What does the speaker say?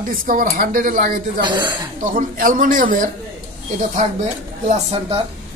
Discover 100-এ লাগাইতে যাব তখন অ্যালুমিনিয়ামের এটা থাকবে ক্লাস সেন্টার।